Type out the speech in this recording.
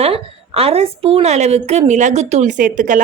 அரை ஸ்பூன் அளவுக்கு மிளகுத்தூள் சேர்த்துக்கலாம்.